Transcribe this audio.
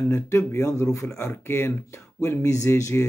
الطب ينظر في الأركان والمزاجات.